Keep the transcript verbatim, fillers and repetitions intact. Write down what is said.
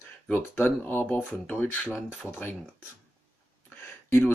wird dann aber von Deutschland verdrängt.